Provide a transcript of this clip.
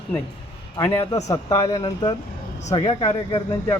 नाही. आणि आता सत्ता आल्यानंतर सगळ्या कार्यकर्त्यांच्या.